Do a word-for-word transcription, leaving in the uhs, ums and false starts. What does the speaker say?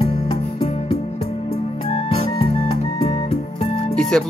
Isso é